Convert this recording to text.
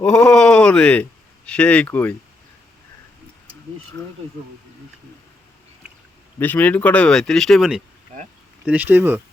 ও রে সেই কই। 20 মিনিট হয়েছে বলছি, 20 মিনিট। 20 মিনিট কটা হবে ভাই? 30টা হইব নি? হ্যাঁ? 30টা হইব।